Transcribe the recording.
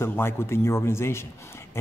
it like within your organization?